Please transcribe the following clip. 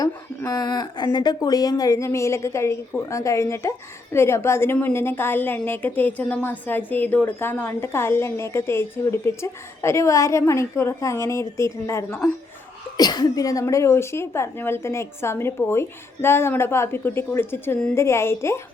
എന്നിട്ട് കുളിയും കഴിഞ്ഞ് മേലൊക്കെ കഴുകി കഴിഞ്ഞിട്ട് വരും. അപ്പോൾ അതിന് മുന്നേ കാലിൽ എണ്ണയൊക്കെ തേച്ചൊന്ന് മസാജ് ചെയ്ത് കൊടുക്കാമെന്ന് പറഞ്ഞിട്ട് കാലിൽ എണ്ണയൊക്കെ തേച്ച് പിടിപ്പിച്ച് ഒരു അരമണിക്കൂറൊക്കെ അങ്ങനെ ഇരുത്തിയിട്ടുണ്ടായിരുന്നു. പിന്നെ നമ്മുടെ രോഷി പറഞ്ഞ പോലെ തന്നെ എക്സാമിന് പോയി. ഇതാ നമ്മുടെ പാപ്പിക്കുട്ടി കുളിച്ച് ചുന്ദരിയായിട്ട്.